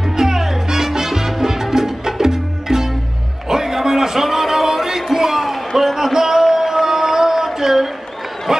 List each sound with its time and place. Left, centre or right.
0.2 s salsa music: centre
3.4 s music: centre
5.1 s a sound: centre